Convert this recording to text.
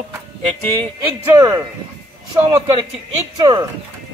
একটি এক্টর, চমৎকার একটি এক্টর।